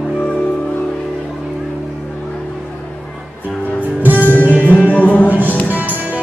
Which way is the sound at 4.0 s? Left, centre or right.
Right.